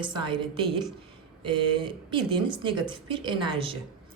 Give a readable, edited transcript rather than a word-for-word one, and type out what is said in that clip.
Vesaire değil. Bildiğiniz negatif bir enerji.